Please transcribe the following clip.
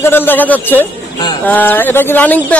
দেখা যাচ্ছে, এটা কি রানিং?